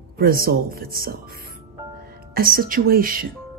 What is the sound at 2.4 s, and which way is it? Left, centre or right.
Speech, right.